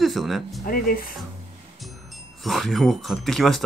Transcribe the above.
ですよね。あれです。それを買ってきました。